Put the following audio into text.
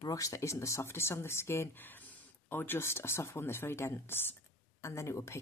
brush that isn't the softest on the skin, or just a soft one that's very dense, and then it will pick